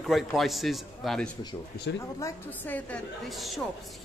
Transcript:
Great prices, that is for sure. I would like to say that these shops.